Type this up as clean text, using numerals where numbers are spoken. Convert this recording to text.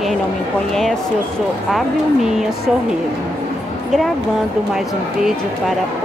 Quem não me conhece, eu sou a Vilminha Sorriso, gravando mais um vídeo para